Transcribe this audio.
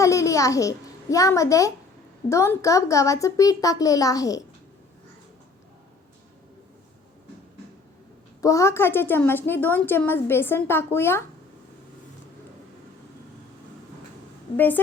झालेली आहे. यामध्ये 2 कप गव्हाचं पीठ टाकलेलं आहे. पोहा खायच्या चम्मचने 2 चम्मच बेसन टाकूया. बेसन.